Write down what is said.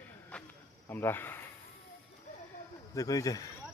আমরা দেখুন এই যে।